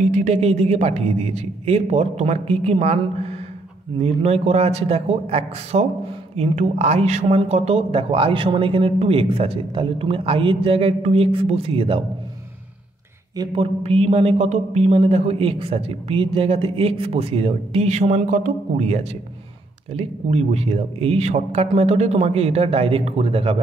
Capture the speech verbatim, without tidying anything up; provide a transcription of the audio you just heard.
পিটিটাকে এইদিকে পাঠিয়ে দিয়েছি। এরপর তোমার কি কি মান নির্ণয় করা আছে দেখো, একশো ইন্টু I সমান কত, দেখো আই সমান এখানে টু এক্স আছে, তাহলে তুমি আই এর জায়গায় টু এক্স বসিয়ে দাও। এরপর পি মানে কত, পি মানে দেখো এক্স আছে, পি এর জায়গাতে এক্স বসিয়ে দাও। টি সমান কত, কুড়ি আছে, তাহলে কুড়ি বসিয়ে দাও। এই শর্টকাট মেথডে তোমাকে এটা ডাইরেক্ট করে দেখাবে।